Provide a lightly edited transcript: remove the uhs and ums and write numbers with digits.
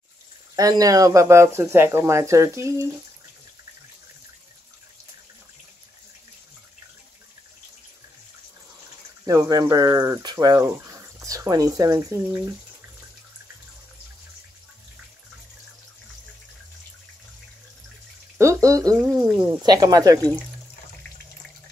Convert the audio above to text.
And now I'm about to tackle my turkey. November 12th, 2017. Ooh, ooh, ooh. Tackle my turkey.